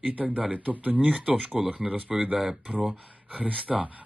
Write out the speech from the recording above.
І так далі. Тобто ніхто в школах не розповідає про Христа.